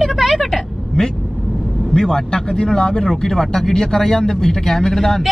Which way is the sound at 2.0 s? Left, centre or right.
Left.